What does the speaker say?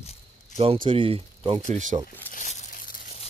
Down to the south.